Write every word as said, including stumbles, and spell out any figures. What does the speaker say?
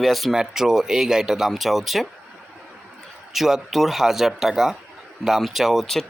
TVS metro, এই গাড়িটার দাম চাওয়া হচ্ছে চুয়াত্তর হাজার টাকা দাম চাওয়া হচ্ছে।